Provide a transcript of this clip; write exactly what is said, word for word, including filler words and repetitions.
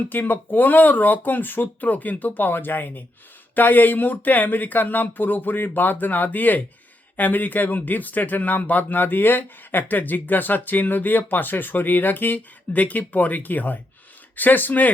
কিংবা কোনো রকম সূত্র কিন্তু পাওয়া যায়নি। তাই এই মুহূর্তে আমেরিকার নাম পুরোপুরি বাদ না দিয়ে, আমেরিকা এবং ডিপ স্টেটের নাম বাদ না দিয়ে একটা জিজ্ঞাসার চিহ্ন দিয়ে পাশে সরিয়ে রাখি, দেখি পরে কি হয়। শেষমেশ।